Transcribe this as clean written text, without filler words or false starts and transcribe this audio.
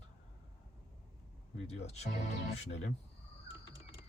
Video açık olduğunu düşünelim.